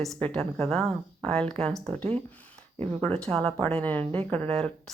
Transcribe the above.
చేసి పెట్టాను కదా ఆయిల్ క్యాన్స్ తోటి, ఇవి కూడా చాలా పాడైనాయండి. ఇక్కడ డైరెక్ట్.